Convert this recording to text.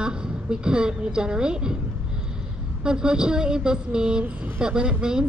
We currently generate. Unfortunately, this means that when it rains